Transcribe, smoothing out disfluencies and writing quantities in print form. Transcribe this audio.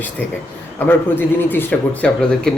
থেকে। আমরা প্রতিদিনই চেষ্টা করছি আপনাদেরকে।